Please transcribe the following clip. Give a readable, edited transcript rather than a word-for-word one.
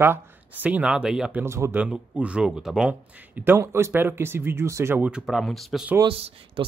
sem nada aí, apenas rodando o jogo, tá bom? Então eu espero que esse vídeo seja útil para muitas pessoas. Então.